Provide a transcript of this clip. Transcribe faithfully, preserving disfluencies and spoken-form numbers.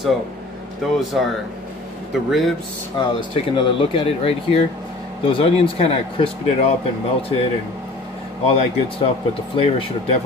So those are the ribs. Uh, let's take another look at it right here. Those onions kind of crisped it up and melted and all that good stuff, but the flavor should have definitely